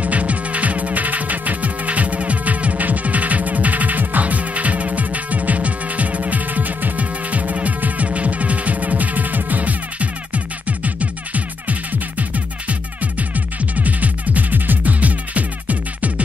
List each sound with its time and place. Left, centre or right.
0.0 s music: right